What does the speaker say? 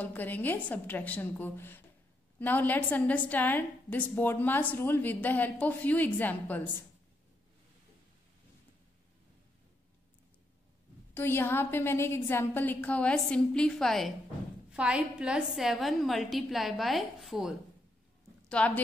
करेंगे सब्ट्रैक्शन को। Now let's understand this BODMAS rule with the help of few examples. तो यहाँ पे मैंने एक एग्जाम्पल लिखा हुआ है, simplify 5 + 7 multiply by 4। तो आप